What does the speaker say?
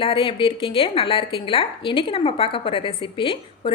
எல்லோரும் எப்படி இருக்கீங்க? நல்லா இருக்கீங்களா? இன்றைக்கி நம்ம பார்க்க போகிற ரெசிபி ஒரு